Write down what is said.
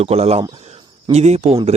கொள்ளலாம். இதே போன்று.